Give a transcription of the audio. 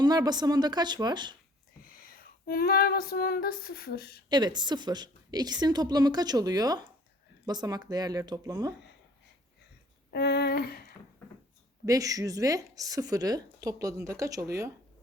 Onlar basamağında kaç var? Onlar basamağında 0. Evet, 0. İkisinin toplamı kaç oluyor? Basamak değerleri toplamı. 500 ve 0'ı topladığında kaç oluyor?